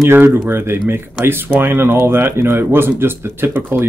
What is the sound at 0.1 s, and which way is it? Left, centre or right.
Speech, right.